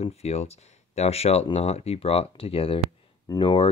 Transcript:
Fields. Thou shalt not be brought together, nor